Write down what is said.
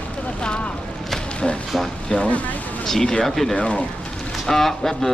这个啥？哎，来，听好，钱摕较紧的哦。啊，我无。